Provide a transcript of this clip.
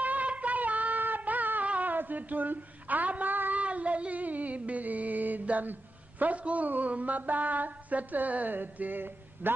يا باسط الأعمال لي بريدا فاذكر مباستتي.